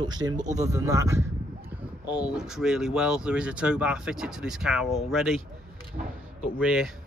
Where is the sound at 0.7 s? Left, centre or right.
Centre.